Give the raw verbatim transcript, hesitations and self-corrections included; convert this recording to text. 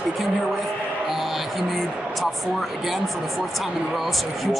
We came here with. Uh, he made top four again for the fourth time in a row, so huge.